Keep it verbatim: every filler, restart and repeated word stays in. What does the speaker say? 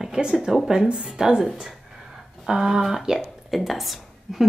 I guess it opens, does it? Uh, yeah, it does.